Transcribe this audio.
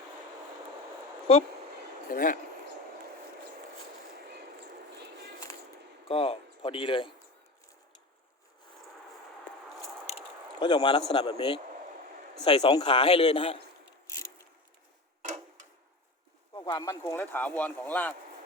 ปุ๊บ เห็นไหมฮะ ก็พอดีเลย ก็จะออกมาลักษณะแบบนี้ ใส่สองขาให้เลยนะฮะ เพื่อความมั่นคงและถาวรของราก